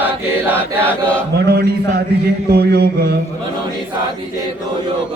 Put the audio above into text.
केला त्याग. म्हणून साधिजे तो योग. म्हणून साधिजे तो योग.